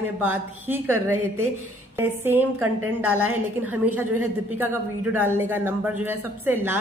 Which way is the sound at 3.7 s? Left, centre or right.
Centre.